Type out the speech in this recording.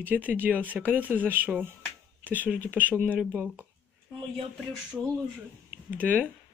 Где ты делся? Когда ты зашел? Ты ж вроде пошел на рыбалку. Ну, я пришел уже. Да?